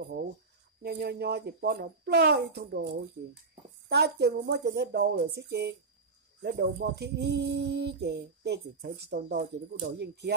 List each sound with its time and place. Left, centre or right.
0.0 s speech: right